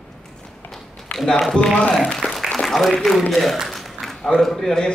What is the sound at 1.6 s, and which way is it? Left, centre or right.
Speech, left.